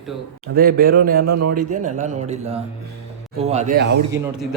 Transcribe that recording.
ಅದೇ ಬೇರೆಯವ್ರನ್ನ ಯಾರನ್ನೋ ನೋಡಿದ್ಯೇನೆಲ್ಲ ನೋಡಿಲ್ಲ. ಓ, ಅದೇ ಆ ಹುಡ್ಗಿ ನೋಡ್ತಿದ್ದ.